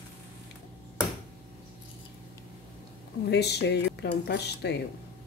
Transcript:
O recheio para um pastel.